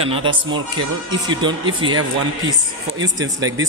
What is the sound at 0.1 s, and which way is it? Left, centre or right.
Speech, centre.